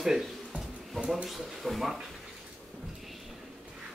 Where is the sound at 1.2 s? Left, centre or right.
Centre.